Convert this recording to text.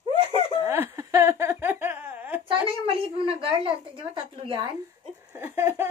Sana yung maliit mo na garland. Di ba tatlo yan?